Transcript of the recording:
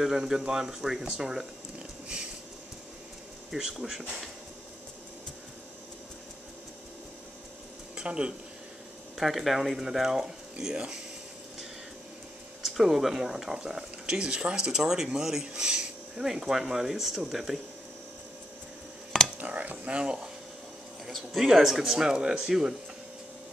It in a good line before you can snort it. You're squishing it. Kind of. Pack it down, even it out. Yeah. Let's put a little bit more on top of that. Jesus Christ, it's already muddy. It ain't quite muddy. It's still dippy. Alright, now I guess we'll put You guys could smell this. You would.